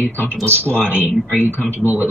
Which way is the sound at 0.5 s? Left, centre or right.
Left.